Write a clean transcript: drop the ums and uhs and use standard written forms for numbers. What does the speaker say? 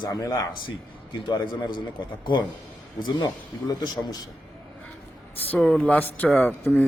ঝামেলা আসি, কিন্তু আরেকজন আরেকজনের কথা কয় না, বুঝলেন না? এগুলো তো সমস্যা। সো লাস্ট তুমি।